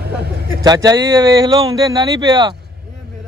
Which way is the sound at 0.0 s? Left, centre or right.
Right.